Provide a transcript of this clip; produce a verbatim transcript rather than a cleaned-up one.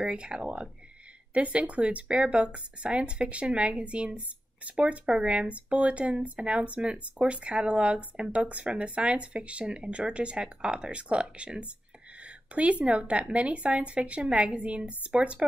Catalog. This includes rare books, science fiction magazines, sports programs, bulletins, announcements, course catalogs, and books from the science fiction and Georgia Tech authors collections. Please note that many science fiction magazines, sports